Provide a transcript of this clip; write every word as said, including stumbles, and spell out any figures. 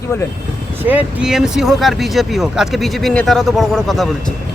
কি বলবেন? সে টিএমসি হোক আর বিজেপি হোক, আজকে বিজেপির নেতারা তো বড় বড় কথা বলছে।